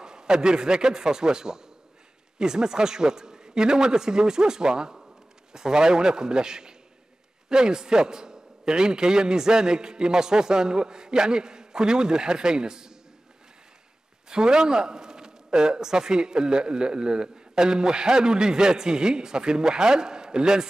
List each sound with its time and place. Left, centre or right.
0.0 s a man's voice: centre
14.3 s a man's voice: centre